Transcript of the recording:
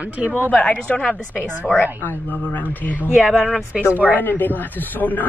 Table, but I just don't have the space for it. I love a round table. Yeah, but I don't have space for it. The one in Big Lots is so nice.